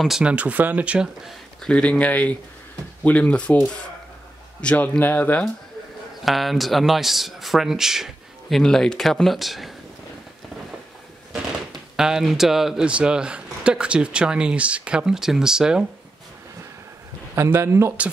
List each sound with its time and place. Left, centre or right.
0.2 s speech: centre
1.6 s speech: centre
6.2 s a man's voice: centre
12.0 s speech: centre
17.4 s speech: right